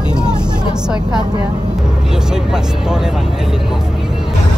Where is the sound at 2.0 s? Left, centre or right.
Centre.